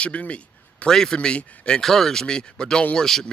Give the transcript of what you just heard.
Me. Pray for me, encourage me, but don't worship me.